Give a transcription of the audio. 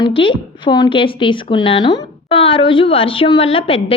Phone case తీసుకున్నాను. ఆ రోజు వర్షం వల్ల పెద్ద.